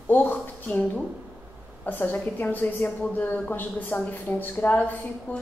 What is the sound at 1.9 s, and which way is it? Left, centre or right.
Speech, left.